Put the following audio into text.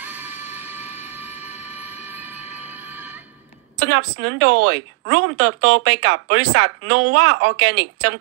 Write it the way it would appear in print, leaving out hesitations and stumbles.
สนับสนุนโดย ร่วมเติบโตไปกับบริษัทโนวาออร์แกนิกจำ